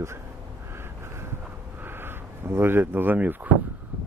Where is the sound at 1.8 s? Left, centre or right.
Right.